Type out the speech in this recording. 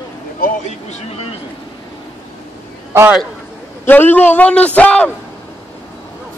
It all equals you losing. All right. Yo, you gonna run this time?